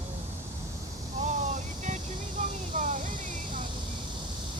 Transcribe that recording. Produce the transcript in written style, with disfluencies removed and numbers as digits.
이때 주민성이가 헬리, 아, 저기.